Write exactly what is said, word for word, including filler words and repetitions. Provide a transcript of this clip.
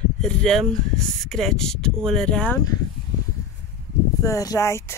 Rim scratched all around. The right.